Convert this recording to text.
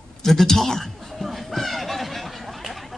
The guitar.